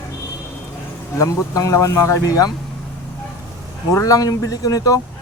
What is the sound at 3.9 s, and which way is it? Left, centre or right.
Speech, left.